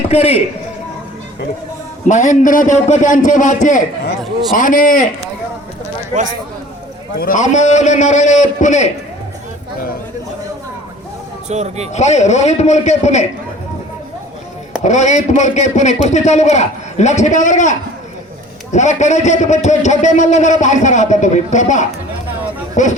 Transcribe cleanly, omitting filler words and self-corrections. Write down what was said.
शेतकरी महेंद्र देवकत यांचे भाचे आणि अमोल नरळे पुणे, सॉरी, रोहित मुळके पुणे, रोहित मुळके पुणे. कुस्ती चालू करा. लक्ष द्या बरं का जरा. कडेचे छोटे मल्ल जरा बाहेर सरा आता तुम्ही कृपा. कुस्ती.